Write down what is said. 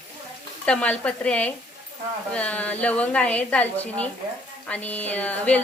तमालपत्रे आहे, लवंग आहे, दालचिनी आणि वेल.